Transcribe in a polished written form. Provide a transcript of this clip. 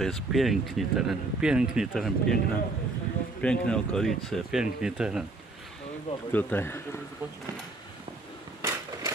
Jest piękny teren, piękny teren, piękne okolice, piękny teren. Tutaj.